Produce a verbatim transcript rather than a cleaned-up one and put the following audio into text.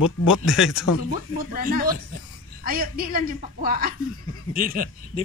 Bot-bot di ito. Subot-bot ra na. Ayo, di lang yung pakuhaan. Di na, di.